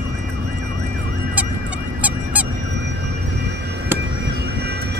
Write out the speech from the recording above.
(no speech)